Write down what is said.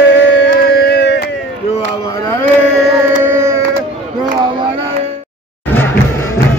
No vamos a ver, no vamos a ver.